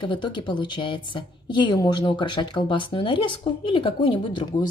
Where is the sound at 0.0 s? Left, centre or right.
Centre.